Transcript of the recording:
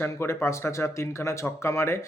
করে 5টা 4 3খানা ছক্কা মারে।